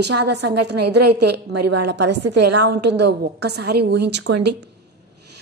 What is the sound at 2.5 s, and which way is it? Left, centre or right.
A woman's voice, right.